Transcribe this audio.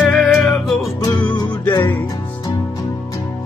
Those blue days.